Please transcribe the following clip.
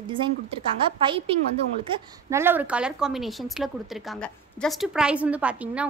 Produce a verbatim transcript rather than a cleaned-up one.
Design கொடுத்துருக்காங்க. Piping வந்து உங்களுக்கு நல்ல ஒரு கலர் காம்பினேஷன்ஸில் கொடுத்துருக்காங்க. ஜஸ்ட் ப்ரைஸ் வந்து பார்த்தீங்கன்னா.